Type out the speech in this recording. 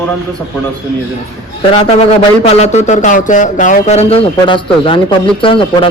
पोरांचा सपोर्ट असतो, नियोजन असतो. तर आता बघा, बैल पाला तो तर गावकऱ्यांचा सपोर्ट असतोच आणि पब्लिकचा सपोर्ट.